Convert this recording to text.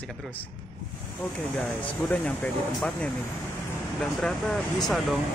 Sikat terus. Oke guys, gue udah nyampe di tempatnya nih. Dan ternyata bisa dong.